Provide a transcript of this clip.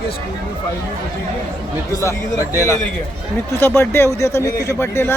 School में file में पूछेंगे। मितूला बर्थडेला. मितूचा बर्थडे उद्या, तर मितूच्या बर्थडेला.